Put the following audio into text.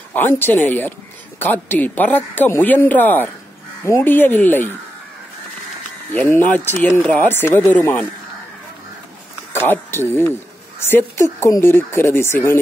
ஆஞ்சநேயர் காற்றில் பறக்க முயன்றார், முடியவில்லை. என்னாச்சு என்றார் சிவபெருமான். காற்று செத்துக் கொண்டிருக்கிறது சிவனே.